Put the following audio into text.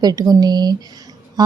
పెట్టుకుని.